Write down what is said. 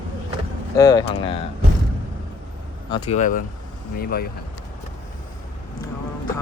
เออห้องหน้า เอาถือไว้เบิ่งมีบ่อยู่หั่น เอารองเท้า